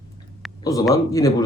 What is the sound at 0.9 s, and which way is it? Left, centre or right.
Speech, centre.